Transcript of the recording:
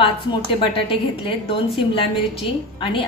5 मोठे बटाटे घेतले, 2 सिमला मिरची आणि